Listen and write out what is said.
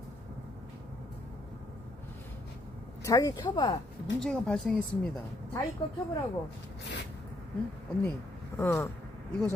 자기 켜봐. 문제가 발생했습니다. 자기 거 켜보라고. 응? 언니 어. 이거.